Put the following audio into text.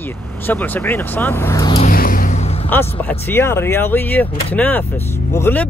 177 حصان. أصبحت سيارة رياضية وتنافس وغلب.